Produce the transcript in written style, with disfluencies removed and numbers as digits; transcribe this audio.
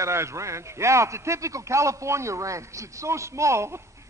Eyes Ranch. Yeah, it's a typical California ranch. It's so small.